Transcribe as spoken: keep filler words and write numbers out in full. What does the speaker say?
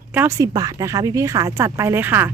เก้าสิบ บาทนะคะ พี่ๆขาจัดไปเลยค่ะ